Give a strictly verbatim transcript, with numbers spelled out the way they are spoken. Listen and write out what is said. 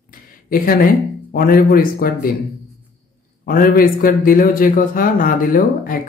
এখানে ওয়ানের উপর স্কোয়ার দিন, ওয়ানের উপর স্কোয়ার দিলেও যে কথা, না দিলেও এক।